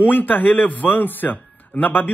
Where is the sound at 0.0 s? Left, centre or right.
Left.